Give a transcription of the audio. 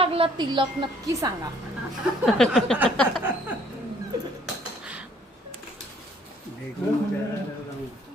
लागला तिलक नक्की सांगा.